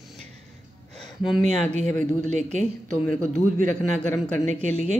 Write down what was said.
Mummy आ गई है भाई दूध लेके, तो मेरे को दूध भी रखना गर्म करने के लिए।